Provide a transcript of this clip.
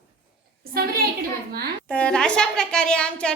Summary, इकडे बघ मा. तर अशा प्रकारे आमच्या.